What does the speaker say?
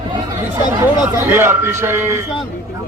ही अतिशय.